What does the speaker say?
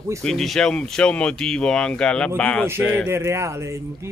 Quindi c'è un motivo anche alla base. Il motivo c'è ed è reale, il motivo.